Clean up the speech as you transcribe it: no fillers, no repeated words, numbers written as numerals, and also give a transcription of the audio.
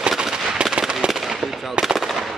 Reach out.